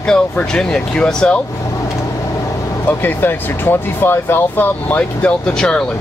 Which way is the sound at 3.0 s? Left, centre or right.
Left.